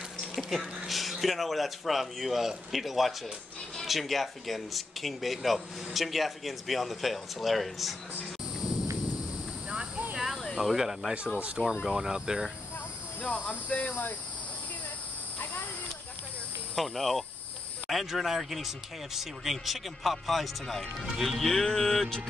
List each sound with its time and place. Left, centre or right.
0.4 s a sound: centre
0.8 s speech: centre
10.6 s speech: centre
11.3 s speech: right
11.6 s speech: centre
13.2 s speech: left
16.7 s speech: centre
21.2 s music: centre